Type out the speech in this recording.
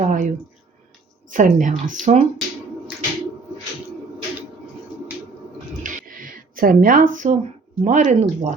Це м'ясо. Це м'ясо маринувати.